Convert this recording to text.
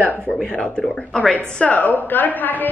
That before we head out the door. All right, so got a package.